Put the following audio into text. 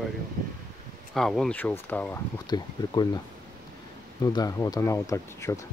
А, вон еще Влтава. Ух ты, прикольно. Ну да, вот она вот так течет.